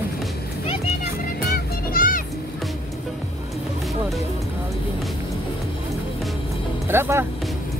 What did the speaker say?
Oh, dia kali dia. Ada apa?